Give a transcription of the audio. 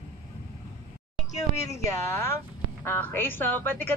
Thank you, William. Okay, so pwede ka